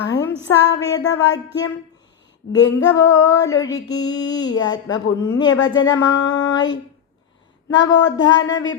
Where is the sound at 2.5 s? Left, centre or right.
Left.